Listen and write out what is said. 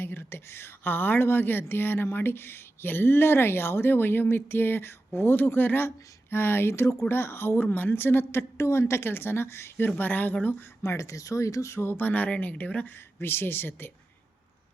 ಆಗಿರುತ್ತೆ. ಆಳವಾಗಿ ಅಧ್ಯಯನ ಮಾಡಿ ಎಲ್ಲರ ಯಾವುದೇ ವಯೋಮಿತಿಯ ಓದುಗರ ಇದ್ದರೂ ಕೂಡ ಅವ್ರ ಮನಸ್ಸನ್ನ ತಟ್ಟುವಂಥ ಕೆಲಸನ ಇವ್ರ ಬರಹಗಳು ಮಾಡುತ್ತೆ. ಸೊ ಇದು ಶೋಭಾ ನಾರಾಯಣ ಹೆಗ್ಡೆಯವರ ವಿಶೇಷತೆ.